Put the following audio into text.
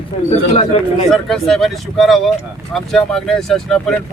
Circle साहेबांनी स्वीकारावं. आमच्या मागण्या शासनापर्यंत.